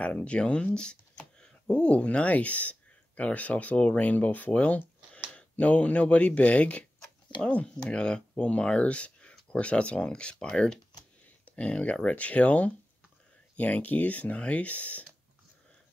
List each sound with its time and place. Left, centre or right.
0.0 s speech: left